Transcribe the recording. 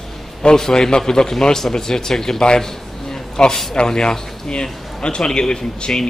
Hopefully, not be looking most of it to can buy him off LNER. Yeah, I'm trying to get away from Jamie.